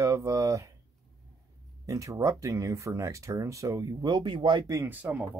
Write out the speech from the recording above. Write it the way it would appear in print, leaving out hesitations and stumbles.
Of interrupting you for next turn, so you will be wiping some of